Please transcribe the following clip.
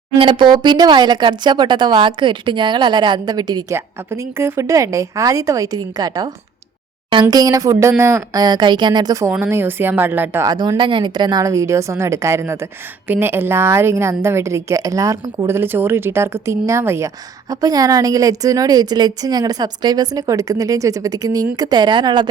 അങ്ങനെ പോപ്പിന്റെ വായിലെ കടിച്ചാൽ പൊട്ടാത്ത വാക്ക് കേട്ടിട്ട് ഞങ്ങളെല്ലാവരും അന്തം വിട്ടിരിക്കുക. അപ്പോൾ നിങ്ങൾക്ക് ഫുഡ് വേണ്ടേ? ആദ്യത്തെ വൈറ്റ് നിങ്ങൾക്കാട്ടോ. ഞങ്ങൾക്ക് ഇങ്ങനെ ഫുഡൊന്നും കഴിക്കാൻ നേരത്ത് ഫോണൊന്നും യൂസ് ചെയ്യാൻ പാടില്ല കേട്ടോ. അതുകൊണ്ടാണ് ഞാൻ ഇത്രയും നാൾ വീഡിയോസൊന്നും എടുക്കാതിരുന്നത്. പിന്നെ എല്ലാവരും ഇങ്ങനെ അന്തം വിട്ടിരിക്കുക. എല്ലാവർക്കും കൂടുതൽ ചോറ് കിട്ടിയിട്ട് ആർക്കും തിന്നാൻ വയ്യ. അപ്പോൾ ഞാനാണെങ്കിൽ ലച്ചുവിനോട് ചോദിച്ചു, ലച്ചു ഞങ്ങളുടെ സബ്സ്ക്രൈബേഴ്സിന് കൊടുക്കുന്നില്ലേന്ന് ചോദിച്ചപ്പോഴത്തേക്ക് നിങ്ങൾക്ക് തരാനുള്ള.